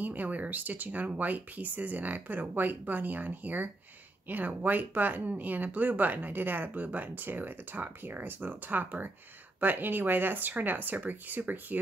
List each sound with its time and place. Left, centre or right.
0.0 s speech: right